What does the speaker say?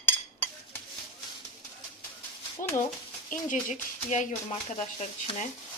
Bunu incecik yayıyorum arkadaşlar içine.